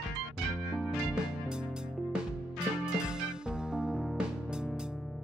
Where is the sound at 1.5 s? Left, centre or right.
Centre.